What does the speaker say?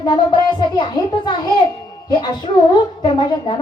ज्ञानोबरायासाठी आहेतच आहेत. हे अश्रू तर माझ्या.